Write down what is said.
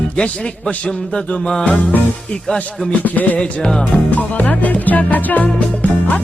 Gençlik başımda duman, ilk aşkım ilk heyecan. Kovaladıkça kaçan.